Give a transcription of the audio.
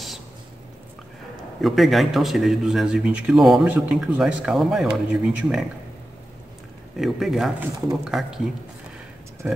Eu pegar, então, se ele é de 220 kOhms, eu tenho que usar a escala maior, de 20 mega. Eu pegar e colocar aqui.